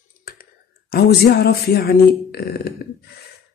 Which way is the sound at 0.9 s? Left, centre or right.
Left.